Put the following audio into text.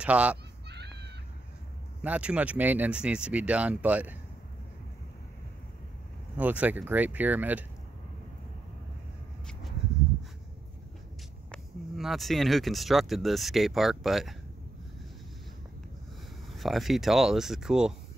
Top. Not too much maintenance needs to be done, but it looks like a great pyramid. Not seeing who constructed this skate park, but 5 feet tall. This is cool.